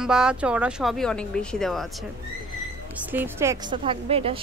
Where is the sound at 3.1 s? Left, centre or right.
Centre.